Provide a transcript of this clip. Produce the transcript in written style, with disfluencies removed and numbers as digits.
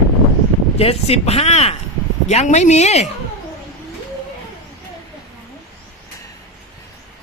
75ยังไม่มี